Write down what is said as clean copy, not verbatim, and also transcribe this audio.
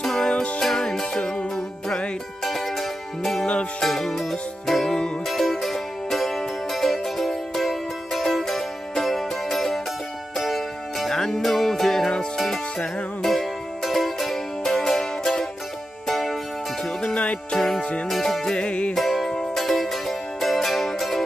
Smile shines so bright and your love shows through. And I know that I'll sleep sound until the night turns into day.